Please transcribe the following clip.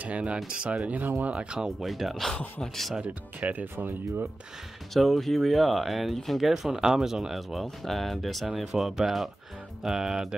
And I decided, you know what, I can't wait that long. I decided to get it from Europe. So here we are, and you can get it from Amazon as well, and they're selling it for about